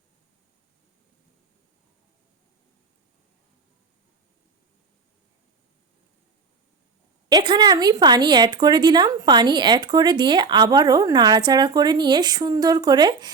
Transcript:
এখানে আমি পানি অ্যাড করে দিলাম। পানি অ্যাড করে দিয়ে আবারও নাড়াচাড়া করে নিয়ে সুন্দর করে